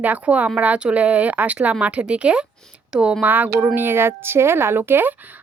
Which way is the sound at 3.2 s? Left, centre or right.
Right.